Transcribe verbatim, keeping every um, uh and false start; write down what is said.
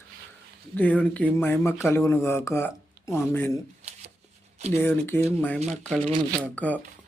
దేవునికి మహిమ కలుగును గాక. ఆమేన్. దేవునికి మహిమ కలుగును గాక.